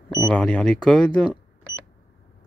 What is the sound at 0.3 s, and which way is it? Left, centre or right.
Speech, centre.